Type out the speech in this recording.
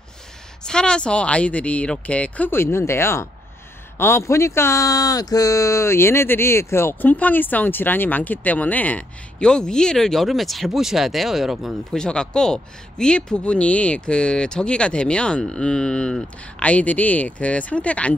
살아서 아이들이 이렇게 크고 있는데요. 보니까 그 얘네들이 그 곰팡이성 질환이 많기 때문에 요 위에를 여름에 잘 보셔야 돼요, 여러분. 보셔갖고 위에 부분이 그 저기가 되면 아이들이 그 상태가 안